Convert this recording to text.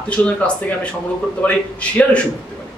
আত্মীয় স্বজনের কাছ থেকে আমি সংগ্রহ করতে পারি, শেয়ার ইস্যু করতে পারি।